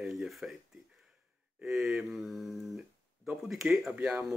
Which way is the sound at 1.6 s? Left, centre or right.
Centre.